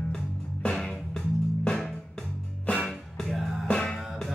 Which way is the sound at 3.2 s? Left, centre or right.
Centre.